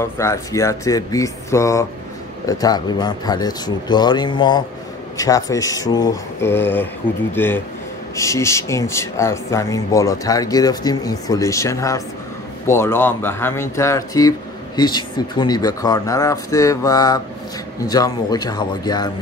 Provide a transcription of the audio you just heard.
ظرفیت 20 تا تقریبا pallet رو داریم ما. کفش رو حدود 6 اینچ از زمین بالاتر گرفتیم، insulation هست. بالا هم به همین ترتیب، هیچ ستونی به کار نرفته و اینجا هم موقع که هوا گرم.